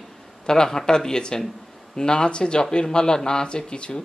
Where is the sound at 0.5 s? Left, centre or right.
Centre.